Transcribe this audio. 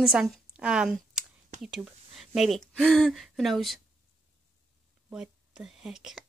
This on YouTube. Maybe. Who knows? What the heck?